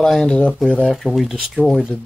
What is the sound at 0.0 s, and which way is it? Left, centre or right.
Speech, centre.